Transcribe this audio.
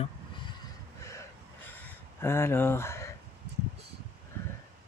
Alors.